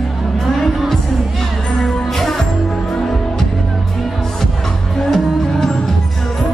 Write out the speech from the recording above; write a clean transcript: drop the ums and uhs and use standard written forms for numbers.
ไม่ต้องถึงฉัน